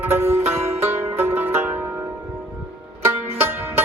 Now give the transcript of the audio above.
(no speech)